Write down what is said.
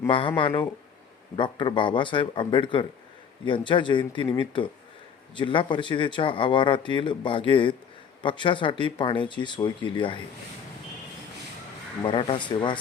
महामानव डॉक्टर बाबासाहेब आंबेडकर यांच्या जयंतीनिमित्त जिल्हा परिषदेच्या आवारातील बागेत पक्षासाठी पाण्याची सोय केली आहे. मराठा सेवा.